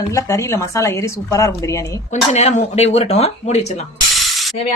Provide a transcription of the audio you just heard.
நல்லா கறியில மசாலா ஏறி சூப்பரா இருக்கும் பிரியாணி. கொஞ்சம் நேரம் அப்படியே ஊறட்டும், மூடி வச்சிடலாம். தேவையான.